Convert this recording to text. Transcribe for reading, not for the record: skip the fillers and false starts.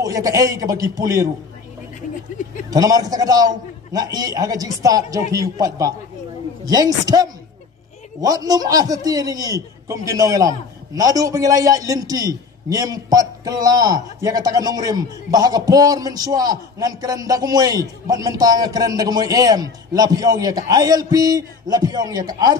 Ya ka ei ka bagi puliru. Tanamar kata kadau nga i haga jing start jo pi upat ba. Yang scam wat num athati ningi kum ginong elam. Nadu pengilaya linti ngempat kela ya kata kanong rim bah ka por mensua ngan keren da kumui bat mentang keren da kumui em la piong ya ka ILP la piong ya ka.